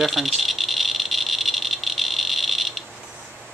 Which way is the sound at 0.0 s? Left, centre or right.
Centre.